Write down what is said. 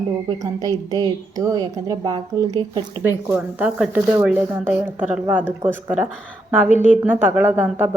ಹೋಗ್ಬೇಕಂತ ಇದ್ದೇ ಇತ್ತು. ಯಾಕಂದರೆ ಬಾಗಿಲಿಗೆ ಕಟ್ಟಬೇಕು ಅಂತ, ಕಟ್ಟಿದ್ರೆ ಒಳ್ಳೆಯದು ಅಂತ ಹೇಳ್ತಾರಲ್ವ, ಅದಕ್ಕೋಸ್ಕರ ನಾವಿಲ್ಲಿ ಇದನ್ನ ತಗೊಳ್ಳೋದಂತ.